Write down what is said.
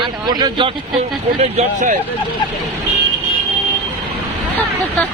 কোর্টের জজ সাহেব।